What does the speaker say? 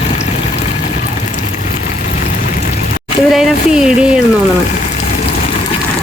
ഇവരതിനെ feed ചെയ്യണം തോന്നണം.